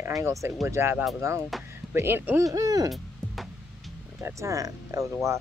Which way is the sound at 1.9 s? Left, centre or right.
Right.